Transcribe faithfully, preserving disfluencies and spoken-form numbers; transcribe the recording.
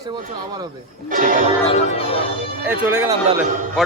বছর আবার হবে। ঠিক আছে, এই চলে গেলাম তাহলে।